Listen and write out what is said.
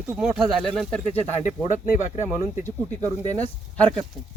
मोठा झाल्यानंतर त्याचे धांडे फोडत नाही बकऱ्या, म्हणून त्याची कुटी करून देण्यास हरकत नाही.